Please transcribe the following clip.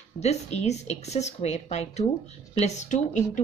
This is x square by 2 plus 2 into